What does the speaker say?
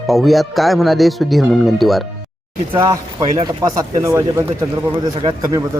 पाहुयात काय म्हणाले सुधीर मुनगंटीवार. तिचा पहिला टप्पा 7 ते 9 वाजेपर्यंत चंद्रपूरमध्ये सगळ्यात कमी मतदान.